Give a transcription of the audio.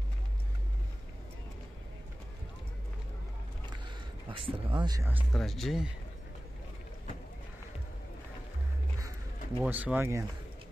Astra H, Astra G, Volkswagen.